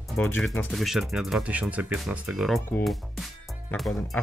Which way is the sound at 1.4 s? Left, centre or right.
Centre.